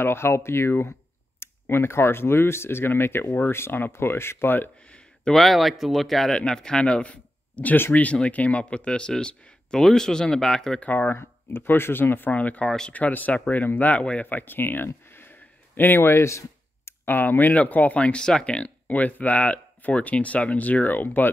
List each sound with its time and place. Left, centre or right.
0.0 s speech: left
4.9 s a sound: centre
5.4 s speech: centre
10.8 s speech: left
12.6 s speech: centre
12.9 s speech: left
15.0 s a sound: left
17.0 s speech: left